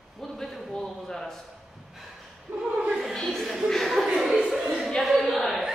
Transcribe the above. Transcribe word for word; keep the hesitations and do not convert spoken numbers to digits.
Буду бити в голову зараз. Не бійся. Я тобі не ударю.